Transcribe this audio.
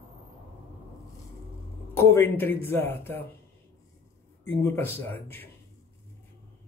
Coventrizzata in due passaggi.